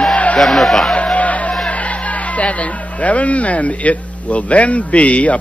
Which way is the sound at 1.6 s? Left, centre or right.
Left.